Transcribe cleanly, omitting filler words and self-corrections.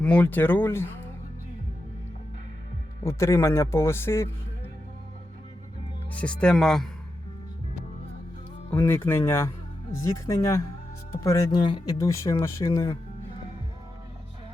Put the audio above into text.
Мультируль, утримання полоси, система уникнення зіткнення з попередньою ідущою машиною.